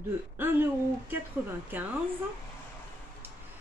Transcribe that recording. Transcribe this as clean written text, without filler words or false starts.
De 1,95 €.